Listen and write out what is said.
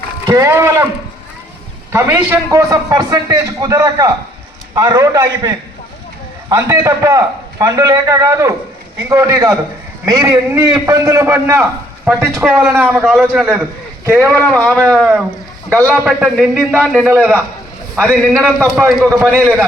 కేవలం కమిషన్ కోసం పర్సంటేజ్ కుదరక ఆ రోడ్డు ఆగిపోయింది, అంతే తప్ప ఫండ్ లేక కాదు, ఇంకోటి కాదు. మీరు ఎన్ని ఇబ్బందులు పడినా పట్టించుకోవాలని ఆమెకు ఆలోచన లేదు. కేవలం ఆమె గల్లా పెట్ట నిండిందా నిండలేదా, అది నిండడం తప్ప ఇంకొక పనే లేదా.